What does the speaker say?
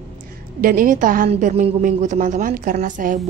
Dan ini tahan berminggu-minggu teman-teman, karena saya